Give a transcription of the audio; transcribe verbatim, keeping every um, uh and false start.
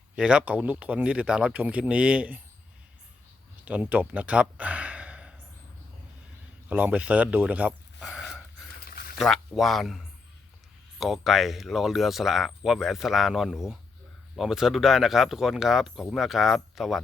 โอเคครับขอบคุณทุกคนที่ติดตามรับชมคลิปนี้ จนจบนะครับ ก็ลองไป search ดูนะครับ กระวาน กอไก่รอเรือสระอะว่าแหวนสลานอนหนู ลองไป search ดูได้นะครับ ทุกคนครับ ขอบคุณมากครับ สวัสดี